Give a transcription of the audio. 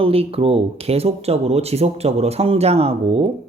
grow, 계속적으로 지속적으로 성장하고.